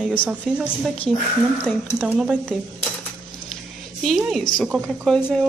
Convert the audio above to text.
Eu só fiz essa daqui, não tem, então não vai ter. E é isso, qualquer coisa eu